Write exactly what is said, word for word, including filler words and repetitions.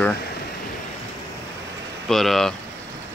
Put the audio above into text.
But uh,